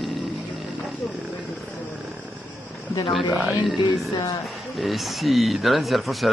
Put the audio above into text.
De Laurentiis. Sì, De Laurentiis forse.